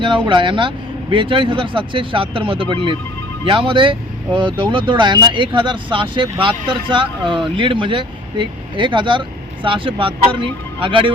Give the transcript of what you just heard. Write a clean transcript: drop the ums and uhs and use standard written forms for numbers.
उघडा यांना 42,776 मतं पडलेली आहेत. यामध्ये दौलत दरोडा यांना 1672चा लीड, म्हणजे ते 1672नी आघाडीवर.